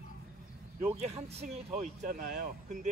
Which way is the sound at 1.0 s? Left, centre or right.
Right.